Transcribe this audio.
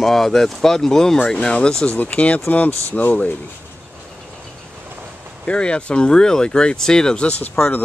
That's bud and bloom right now. This is Leucanthemum Snow Lady. Here we have some really great sedums. This is part of